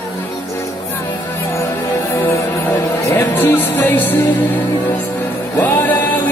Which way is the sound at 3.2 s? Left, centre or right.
Left.